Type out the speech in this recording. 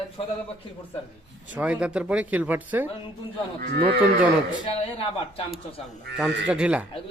6 দাঁতের পর খিল ফুটছে আর কি। 6 দাঁতের পরে খিল ফাটছে, মানে নতুন জন হচ্ছে। নতুন জন হচ্ছে। এটা এই রাবার চামচা চামড়া। চামচা ঢিলা। এগুলো।